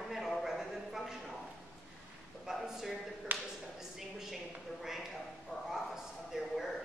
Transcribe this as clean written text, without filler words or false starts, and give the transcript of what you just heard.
Ornamental rather than functional, the buttons served the purpose of distinguishing the rank or office of their wearers.